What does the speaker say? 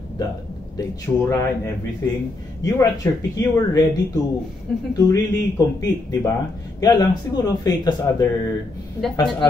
The itsura and everything. You were at your peak. You were ready to really compete, di ba? Kaya lang siguro fate has other Definitely.